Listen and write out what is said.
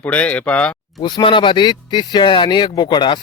पुढे हे पहा, उस्मानाबादी 30 शेळ्या आणि एक बोकड. असं.